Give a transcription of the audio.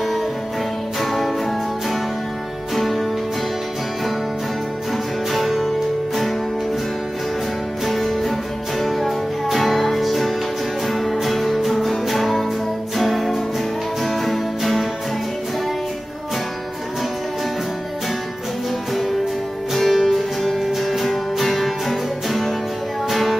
มีความหมาย ฉันไม่คิดยอมแพ้ฉันเพียงแต่อ่อนล้าสักเท่านั้นภายในใจยังคงรักเธอเหมือนเดิมไม่เคยเปลี่ยน เธอจะดีกี่น้อย